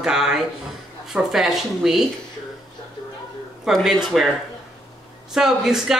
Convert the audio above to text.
Guy for Fashion Week for menswear. So if you